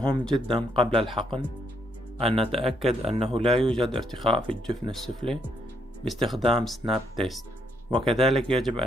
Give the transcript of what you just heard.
مهم جدا قبل الحقن أن نتأكد أنه لا يوجد ارتخاء في الجفن السفلي باستخدام snap test، وكذلك يجب.